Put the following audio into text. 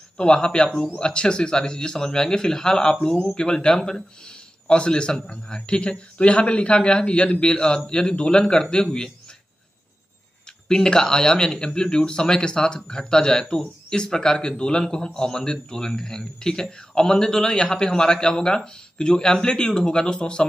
तो वहां पे आप लोगों को अच्छे से सारी चीजें समझ में आएंगे। फिलहाल आप लोगों को केवल डैम्प्ड ऑसिलेशन पढ़ना है, ठीक है। तो यहाँ पे लिखा गया है कि यदि दोलन करते हुए पिंड का आयाम यानी एम्पलीट्यूड समय के साथ घटता जाए तो इस प्रकार के दोलन को हम अवमंदित दोलन कहेंगे, ठीक है। अवमंदित दोलन यहाँ पे हमारा क्या होगा कि जो एम्पलीट्यूड होगा दोस्तों समय